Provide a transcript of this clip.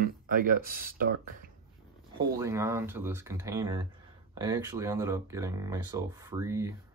I got stuck holding on to this container. I actually ended up getting myself free.